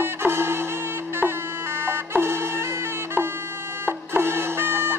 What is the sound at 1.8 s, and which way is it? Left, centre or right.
Music, right.